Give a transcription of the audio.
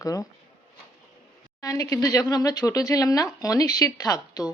করো। এখানে কিন্তু যখন আমরা ছোট ছিলাম না, অনেক শীত থাকতো।